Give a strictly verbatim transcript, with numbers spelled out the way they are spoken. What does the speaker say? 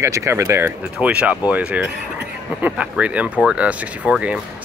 Got you covered there. The Toy Shop boys here. Great import uh, sixty-four game.